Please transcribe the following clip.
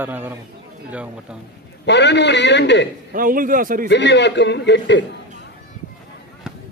நகரம் வில்லிவாக்கம். பரனூர் 2, உங்களுக்கு தான் சர்வீஸ். வில்லிவாக்கம் 8.